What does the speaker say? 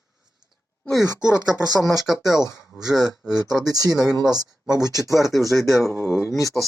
Ну і коротко про сам наш котел. Вже традиційно він у нас, мабуть, четвертий вже йде в місто.